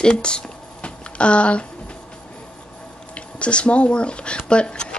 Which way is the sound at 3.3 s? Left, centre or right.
Left.